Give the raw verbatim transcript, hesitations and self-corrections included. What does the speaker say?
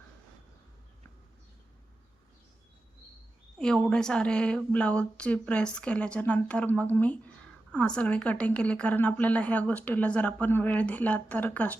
एवढे सारे ब्लाऊजची प्रेस केल्याच्या नंतर मग मी सगळी कटिंग केली, कारण आपल्याला ह्या गोष्टीला जर आपण वेळ दिला तर कस्ट.